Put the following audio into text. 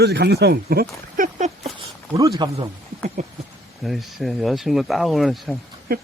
오로지 감성. 어? 오로지 감성. 아이씨, 여자친구 딱 오면 참.